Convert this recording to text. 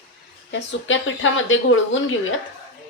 या सुक्या पिठामध्ये घोळवून घेऊयात.